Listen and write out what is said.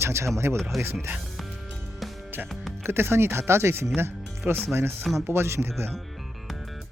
장착 한번 해보도록 하겠습니다. 자, 끝에 선이 다 따져 있습니다. 플러스 마이너스 선만 뽑아주시면 되고요.